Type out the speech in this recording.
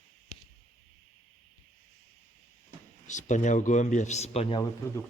Wspaniałe gołębie, wspaniały produkt.